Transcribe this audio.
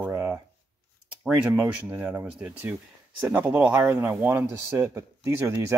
Range of motion than the other ones did too. Sitting up a little higher than I want them to sit, but these are the